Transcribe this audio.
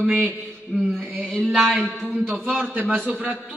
Me è là il punto forte, ma soprattutto.